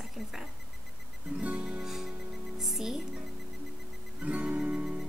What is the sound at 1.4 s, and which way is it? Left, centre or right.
Music, right.